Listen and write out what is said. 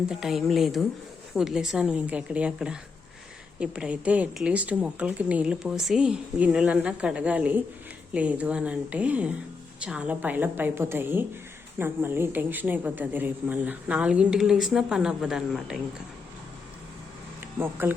అంత టైం లేదు, వదిలేసాను ఇంకెక్కడి అక్కడ. ఇప్పుడైతే అట్లీస్ట్ మొక్కలకి నీళ్లు పోసి గిన్నెలన్నా కడగాలి, లేదు అని అంటే చాలా పైలప్ అయిపోతాయి. నాకు మళ్ళీ టెన్షన్ అయిపోతుంది రేపు. మళ్ళీ 4ంటికి లేచినా పని అవ్వదు అనమాట. ఇంకా మొక్కలు.